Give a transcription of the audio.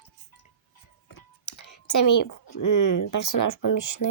Це мій персонаж помічник.